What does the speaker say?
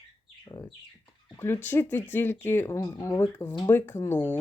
Включити тільки вмикнути.